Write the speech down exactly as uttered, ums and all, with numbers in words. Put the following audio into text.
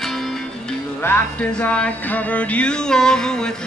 You laughed as I covered you over with.